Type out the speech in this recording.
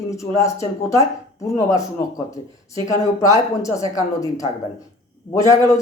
তিনি চলে আসছেন কোথায়? পুনর্বসু নক্ষত্রে। সেখানেও প্রায় 50-51 দিন থাকবেন। বোঝা গেল।